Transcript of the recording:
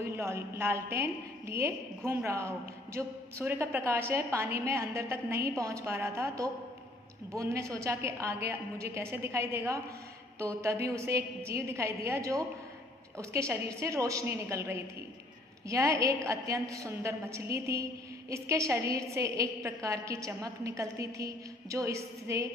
लालटेन लिए घूम रहा हो। जो सूर्य का प्रकाश है पानी में अंदर तक नहीं पहुंच पा रहा था, तो बूंद ने सोचा कि आगे मुझे कैसे दिखाई देगा। तो तभी उसे एक जीव दिखाई दिया जो उसके शरीर से रोशनी निकल रही थी। यह एक अत्यंत सुंदर मछली थी। इसके शरीर से एक प्रकार की चमक निकलती थी जो इससे।